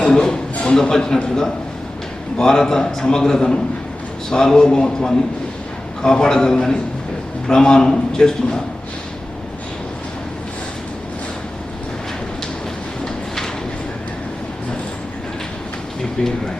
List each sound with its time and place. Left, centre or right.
0.1 s a man's voice: centre